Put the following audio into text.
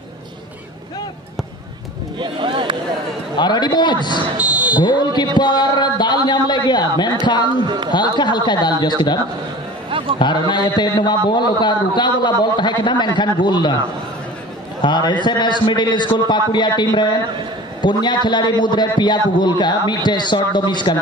और अड़ी मौज गोलकीपर दाल ᱧᱟᱢ ले गया मेनखान हल्का हल्का दाल जस किदा और ओना इयते नोवा बॉल ओका रुका वाला बॉल तहे कना मेनखान गोल ना। और SMS middle school Pakuria team रे पुन्या खिलाड़ी मुद्रे पिया को गोल का मीटे शॉट दो मिस।